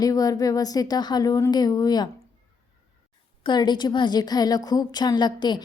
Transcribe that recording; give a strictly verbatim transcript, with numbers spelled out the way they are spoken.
वर व्यवस्थित हलवून घेऊया. करडीची भाजी खायला खूप छान लागते.